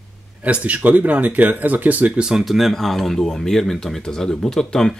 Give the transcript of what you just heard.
Ezt is kalibrálni kell, ez a készülék viszont nem állandóan mér, mint amit az előbb mutattam.